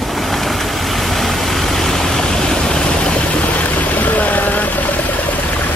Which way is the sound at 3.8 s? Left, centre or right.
Left.